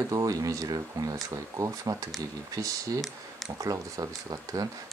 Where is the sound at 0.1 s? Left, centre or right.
Right.